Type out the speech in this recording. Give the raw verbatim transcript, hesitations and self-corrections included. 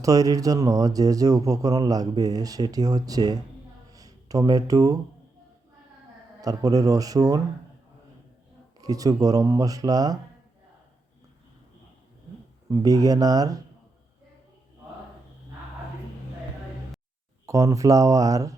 তৈরির জন্য যে যে উপকরণ লাগবে সেটি হচ্ছে টমেটো, তারপরে রসুন, কিছু গরম মশলা, ভিনেগার, কর্নফ্লাওয়ার।